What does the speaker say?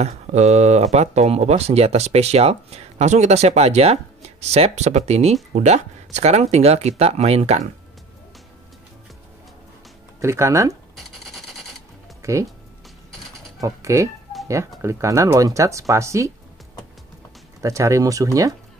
senjata spesial. Langsung kita save aja. Save seperti ini, udah. Sekarang tinggal kita mainkan. Klik kanan. Oke. Oke, ya, klik kanan, loncat, spasi. Kita cari musuhnya.